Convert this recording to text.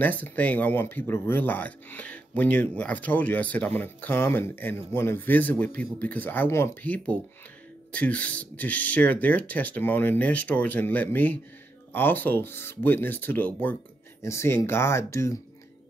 That's the thing I want people to realize. I've told you, I said I'm going to come and want to visit with people because I want people to share their testimony and their stories and let me also witness to the work and seeing God do.